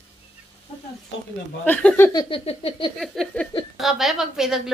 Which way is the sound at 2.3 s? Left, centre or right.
Left.